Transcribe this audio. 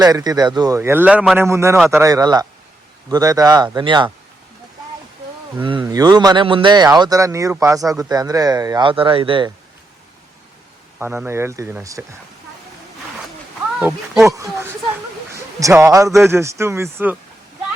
ಹರಿತಿದೆ ಅದು. ಎಲ್ಲರ ಮನೆ ಮುಂದೆನೂ ಆ ತರ ಇರಲ್ಲ, ಗೊತ್ತಾಯ್ತಾ ಧನ್ಯಾ? ಇವ್ರ ಮನೆ ಮುಂದೆ ಯಾವ ತರ ನೀರು ಪಾಸ್ ಆಗುತ್ತೆ ಅಂದ್ರೆ ಯಾವ ತರ ಇದೆ ನಾನು ಹೇಳ್ತಿದ್ದೀನಿ ಅಷ್ಟೇ. ಒಪ್ಪು ಜಾರ್ದೆ, ಜಸ್ಟ್ ಮಿಸ್ಸು.